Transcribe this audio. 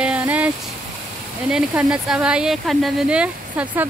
ነች። እኔን ከነጸባዬ ከነምኔ ሰብሰብ።